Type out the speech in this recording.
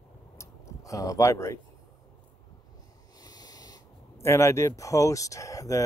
vibrate. And I did post that.